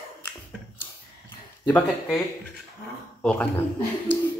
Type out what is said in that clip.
Di ba, Kate? O ka na.